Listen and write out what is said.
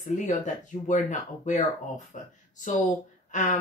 Leo, that you were not aware of. So